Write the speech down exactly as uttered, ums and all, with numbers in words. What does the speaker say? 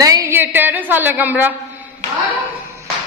नहीं, ये टेरेस वाला कमरा।